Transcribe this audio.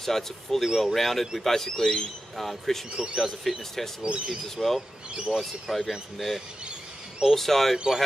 So it's a fully well-rounded. We basically, Christian Cook does a fitness test of all the kids as well, devises the program from there. Also, by